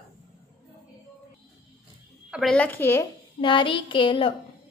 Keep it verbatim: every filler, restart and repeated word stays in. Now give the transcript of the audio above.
આપણે લખીએ નારિકેલ.